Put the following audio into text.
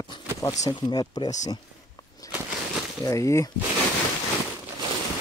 400 metros por aí assim. E aí.